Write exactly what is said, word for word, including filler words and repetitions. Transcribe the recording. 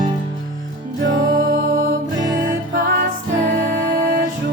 Dobry pasterzu.